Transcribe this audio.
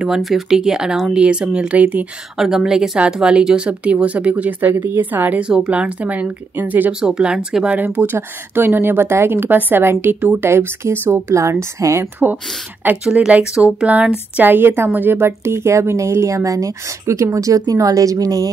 150 के अराउंड ये सब मिल रही थी। और गमले के साथ वाली जो सब थी वो सभी कुछ इस तरह की थी। ये सारे सो प्लांट्स थे। मैंने इनसे जब सो प्लांट्स के बारे में पूछा तो इन्होंने बताया कि इनके पास 72 टाइप्स के सो प्लांट्स हैं। तो actually like so plants चाहिए था मुझे, बट ठीक है अभी नहीं लिया मैंने क्योंकि मुझे उतनी नॉलेज भी नहीं है।